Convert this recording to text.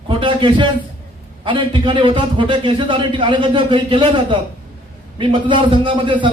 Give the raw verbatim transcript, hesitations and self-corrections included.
खोट्या केसेस अनेक ठिकाणी होतात, खोट्या केसेस अनेक ठिकाणी अनेकांच्या काही केल्या जातात. मी मतदारसंघामध्ये.